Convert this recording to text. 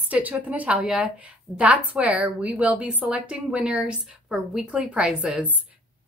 Stitch with Natalia. That's where we will be selecting winners for weekly prizes.